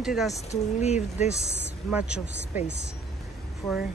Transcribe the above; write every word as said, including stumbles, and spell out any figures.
Wanted us to leave this much of space for.